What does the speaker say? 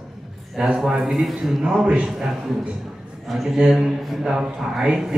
That's why we need to nourish that root. Cho nên chúng ta phải.